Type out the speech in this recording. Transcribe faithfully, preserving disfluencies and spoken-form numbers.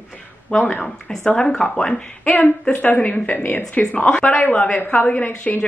Well, no, I still haven't caught one, and this doesn't even fit me, it's too small. But I love it. Probably gonna exchange it.